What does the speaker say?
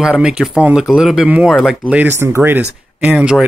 How to make your phone look a little bit more like the latest and greatest Android.